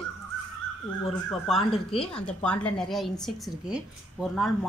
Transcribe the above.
ஒரு பாண்ட் இருக்குது. அந்த பாண்டில் நிறையா இன்செக்ட்ஸ் இருக்குது. ஒரு நாள்.